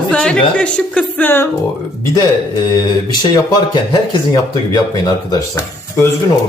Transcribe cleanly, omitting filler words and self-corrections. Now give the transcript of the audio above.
Özellikle şu kısım. Bir de bir şey yaparken herkesin yaptığı gibi yapmayın arkadaşlar. Özgün olun.